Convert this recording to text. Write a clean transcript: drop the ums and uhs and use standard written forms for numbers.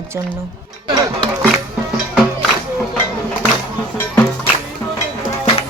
জন্য।